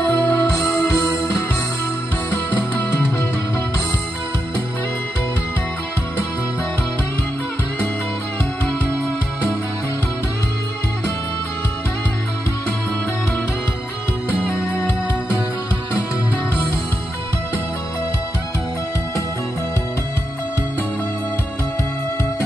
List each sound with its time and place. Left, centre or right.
0.0 s music: centre
0.3 s music: left